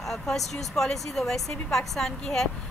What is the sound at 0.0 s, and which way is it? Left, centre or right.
A woman's voice, centre.